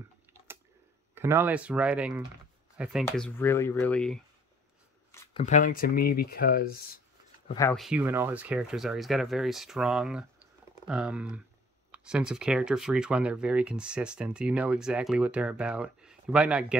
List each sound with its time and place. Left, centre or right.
1.1 s speech: centre
5.1 s shuffling cards: centre
5.4 s speech: left
7.4 s speech: centre